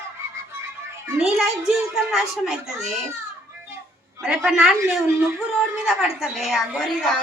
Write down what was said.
నీ లైఫ్ జీవితం నాశనం అవుతుంది. రేపటి నాడు నువ్వు రోడ్డు మీద పడతావే అఘోరి.